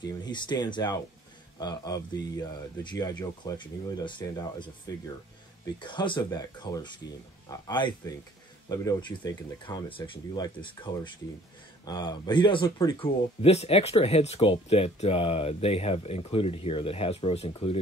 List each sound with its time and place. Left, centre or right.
0.0 s speech: centre